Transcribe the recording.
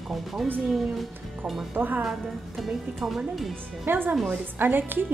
Com um pãozinho, com uma torrada, também fica uma delícia. Meus amores, olha que